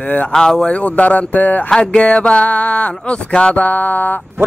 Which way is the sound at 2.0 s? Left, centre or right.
Left.